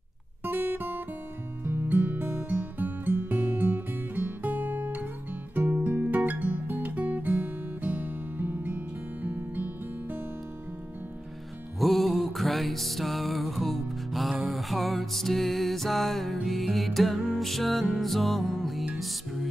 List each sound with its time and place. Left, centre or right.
0.4 s guitar: right
1.6 s music: right
2.2 s music: right
11.8 s music: centre